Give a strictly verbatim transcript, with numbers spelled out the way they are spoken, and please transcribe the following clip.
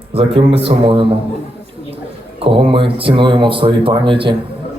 За ким ми сумуємо, кого ми цінуємо в своїй пам'яті.